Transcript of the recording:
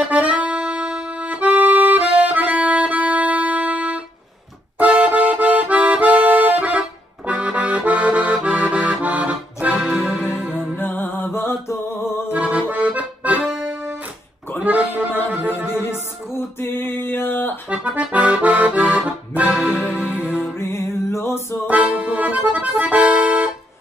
Yo te regalaba todo, con mi madre discutía, me quería abrir los ojos.